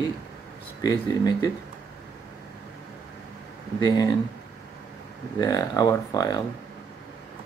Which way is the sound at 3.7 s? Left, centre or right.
Centre.